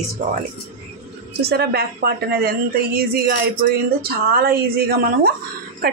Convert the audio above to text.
తీసుకోవాలి. చూసారా, back part అనేది ఎంత ఈజీగా అయిపోయిందో. చాలా ఈజీగా మనము కట్.